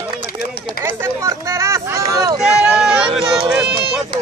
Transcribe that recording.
¡Ese porterazo!